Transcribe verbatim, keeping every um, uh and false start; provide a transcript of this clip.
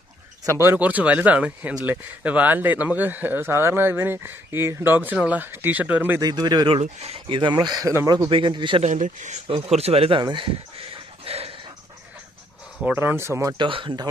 സംഭവം കുറച്ച് വലുതാണ്, എന്തല്ലേ വാലിന്റെ. നമുക്ക് സാധാരണ ഇവന് ഈ ഡോഗ്സിനുള്ള ടീഷർട്ട് വരുമ്പോൾ ഇത് ഇതുവരെ വരുള്ളൂ. ഇത് നമ്മൾ നമ്മളൊക്കെ ഉപയോഗിക്കുന്ന ടീഷർട്ട് ആയതുകൊണ്ട് കുറച്ച് വലുതാണ്. Order on Zomato.